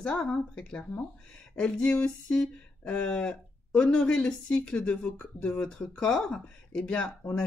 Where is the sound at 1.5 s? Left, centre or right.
Centre.